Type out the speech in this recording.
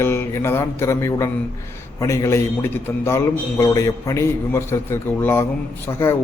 என்னதான் திறமையுடன் பணிகளை முடித்து தந்தாலும் உங்களுடைய பணி விமர்சனத்திற்கு உள்ளாகும். சக.